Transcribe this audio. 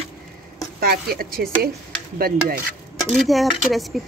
ताकि अच्छे से बन जाए। उम्मीद है आपको रेसिपी।